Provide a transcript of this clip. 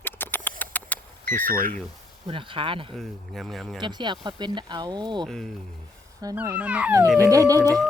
สวยๆอยู่ คุณขาน่ะ เอองามงามงาม แก้มเสียคอยเป็นเอา เออ น้อยๆน้อยๆ นั่นเด้ เด้เด้เด้ เ